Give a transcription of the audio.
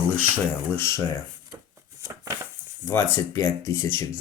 Лише 25 тисяч.